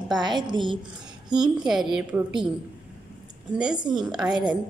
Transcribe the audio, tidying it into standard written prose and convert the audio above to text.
By the heme carrier protein. This heme iron